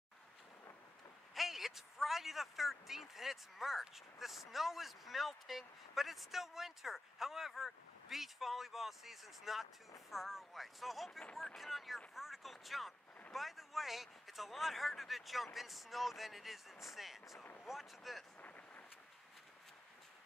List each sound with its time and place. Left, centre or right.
1.3 s speech: centre
12.2 s a sound: centre
13.3 s speech: centre